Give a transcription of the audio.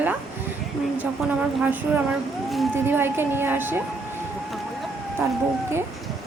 যখন আমার ভাসুর আমার দিদিভাইকে নিয়ে আসে, তার বউকে।